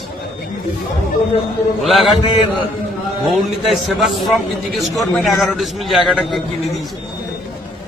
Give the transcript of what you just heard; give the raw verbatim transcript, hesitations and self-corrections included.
গোলাঘাটের গৌরনিতাই সেবাশ্রমকে জিজ্ঞেস করবেন, এগারো ডিসমিল জায়গাটাকে কিনে দিয়েছে।